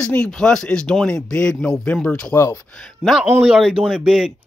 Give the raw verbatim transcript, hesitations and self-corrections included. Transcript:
Disney Plus is doing it big November twelfth. Not only are they doing it big,